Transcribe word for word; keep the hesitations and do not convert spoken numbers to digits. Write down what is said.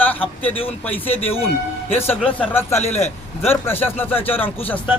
हप्ते देऊन, पैसे देऊन हे सगळं सर्रास चाललेलं आहे. जर प्रशासनाचा याच्यावर अंकुश असता.